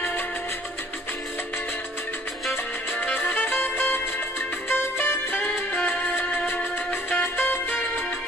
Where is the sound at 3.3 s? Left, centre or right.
Left.